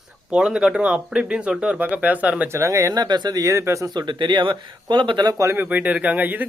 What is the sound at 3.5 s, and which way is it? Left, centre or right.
Speech, right.